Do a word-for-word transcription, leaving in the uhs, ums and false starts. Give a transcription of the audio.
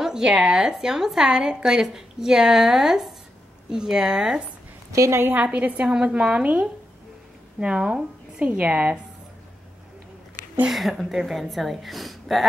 Yes, you almost had it. Go like this. Yes. Yes. Jaden, are you happy to stay home with mommy? No? Say yes. They're being silly. But